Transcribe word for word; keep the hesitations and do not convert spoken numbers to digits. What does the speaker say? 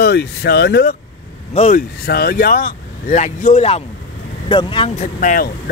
Người sợ nước, người sợ gió là vui lòng đừng ăn thịt mèo.